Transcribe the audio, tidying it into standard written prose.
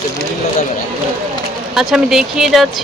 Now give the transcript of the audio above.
বিভিন্ন দামের। আচ্ছা, আমি দেখিয়ে যাচ্ছি।